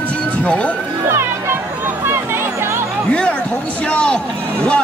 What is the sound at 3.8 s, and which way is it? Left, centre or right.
Speech, centre.